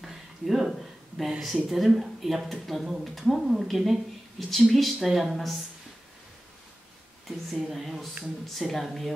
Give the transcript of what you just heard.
Yok, ben şey derim, yaptıklarını unutamam ama gene içim hiç dayanmaz. Zehra'ya olsun, Selami'ye.